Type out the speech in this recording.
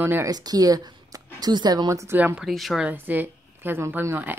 On there is Kia 27123. I'm pretty sure that's it. Because when putting me on.